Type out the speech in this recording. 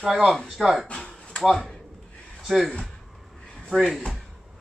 Straight on, let's go. 1, 2, 3.